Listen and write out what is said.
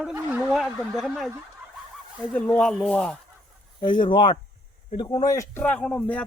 লোহা একদম দেখেন না, এই যে লোহা লোহা, এই যে রড, এটা কোনো এক্সট্রা কোনো ম্যাথ।